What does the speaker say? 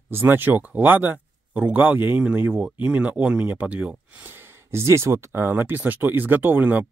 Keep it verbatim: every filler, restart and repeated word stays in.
Значок «Лада». Ругал я именно его. Именно он меня подвел. Здесь вот а, написано, что изготовлено.